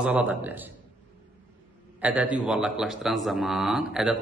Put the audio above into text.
Azala da bilər. Ədədi yuvarlaqlaşdıran zaman ədəd.